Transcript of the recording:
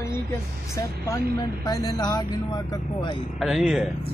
ایں کے صرف 5 منٹ پہلے لہا گھنوا ککو ہئی۔ اچھا، یہ ہے۔